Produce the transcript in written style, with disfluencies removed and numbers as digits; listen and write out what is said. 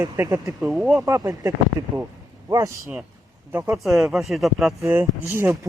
Tego typu, łopapę tego typu. Właśnie, dochodzę właśnie do pracy. Dzisiaj.